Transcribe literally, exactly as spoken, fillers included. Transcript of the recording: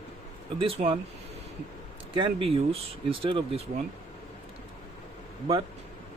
This one can be used instead of this one, but